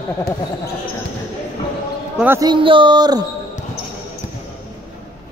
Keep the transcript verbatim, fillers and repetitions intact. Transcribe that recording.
Mga senior.